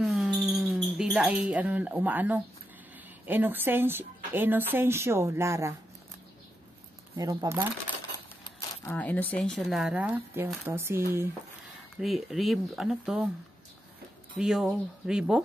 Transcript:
Dila ay ano, umaano. Inocencio Lara. Meron pa ba? Inocencio Lara. Ito si ano to? Rio Ribo?